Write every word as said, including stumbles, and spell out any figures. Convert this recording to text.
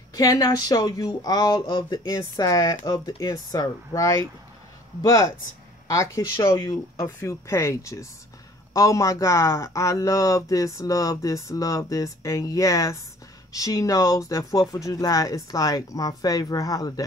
Cannot show you all of the inside of the insert, right? But I can show you a few pages. Oh my God, I love this, love this, love this. And yes, she knows that fourth of July is like my favorite holiday.